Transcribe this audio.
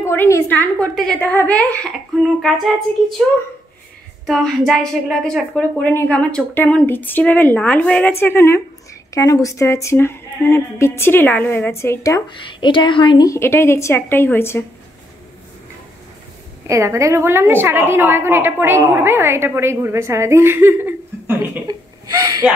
করিনি, স্নান করতে যেতে হবে, এখনো কাঁচা আছে কিছু, তো যাই সেগুলো আগে চট করে করে নিই। আমার চোখটা এমন বিচ্ছিরিভাবে লাল হয়ে গেছে এখানে, কেন বুঝতে পারছি না, মানে বিচ্ছিরি লাল হয়ে গেছে। এটা হয়নি, এটাই দেখছি একটাই হয়েছে। এ দেখো, দেখলো বললাম না সারাদিন ও এখন এটা পরেই ঘুরবে, ও এটা পরেই ঘুরবে সারাদিন।